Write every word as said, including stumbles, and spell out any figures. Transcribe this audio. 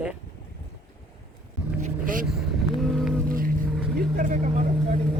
ನೀರು ತರ್ಬೇಕಾ?